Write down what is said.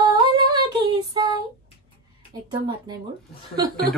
লাগে চাই। একদম মাত নাই মোৰ। কিন্তু।